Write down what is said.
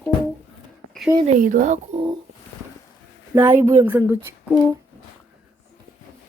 Q&A도 하고 라이브 영상도 찍고.